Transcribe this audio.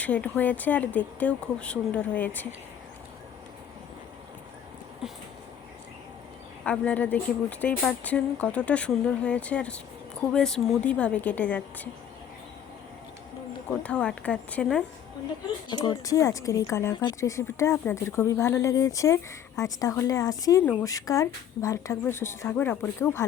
Shade হয়েছে আর দেখতেও খুব সুন্দর হয়েছে। আপনারা দেখে বুঝতেই পারছেন কতটা সুন্দর হয়েছে আর খুবই স্মুদিভাবে কেটে যাচ্ছে, কোথাও আটকাচ্ছে না। করছি আজকের এই কালাকাঁদ রেসিপিটা আপনাদের খুবই ভালো লেগেছে। আজ তাহলে আসি, নমস্কার। ভালো থাকবেন, সুস্থ থাকবেন, অপরকেও ভালো।